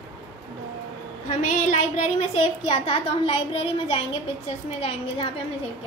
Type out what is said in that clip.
हमें लाइब्रेरी में सेव किया था, तो हम लाइब्रेरी में जाएंगे, पिक्चर्स में जाएंगे जहाँ पे हमने सेव किया।